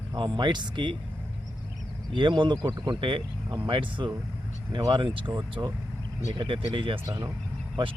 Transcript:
ఆ మైట్స్కి ఏ మందు కొట్టుకుంటే ఆ మైట్స్ నివారించుకోవచ్చో మీకైతే తెలియజేస్తాను. ఫస్ట్.